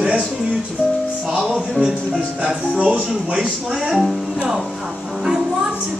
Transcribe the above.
Asking you to follow him into that frozen wasteland? No, Papa. I want to.